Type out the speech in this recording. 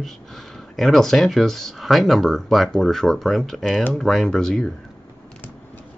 Anibal Sanchez, high number black border short print, and Ryan Brazier.